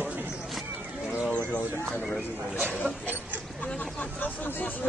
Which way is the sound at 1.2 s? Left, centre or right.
Left.